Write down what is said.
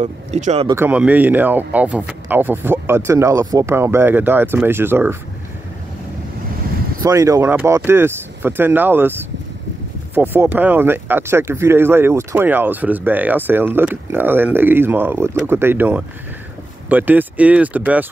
He trying to become a millionaire off of a $10 4-pound bag of diatomaceous earth. Funny though, when I bought this for $10 for 4 pounds, I checked a few days later, it was $20 for this bag. I said, look at these motherfuckers, look what they doing. But this is the best.